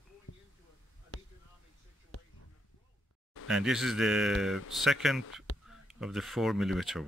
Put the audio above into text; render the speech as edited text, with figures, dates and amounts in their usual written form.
And this is the second of the 4 millimeter.